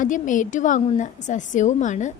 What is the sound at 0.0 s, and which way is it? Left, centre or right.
A woman's voice, left.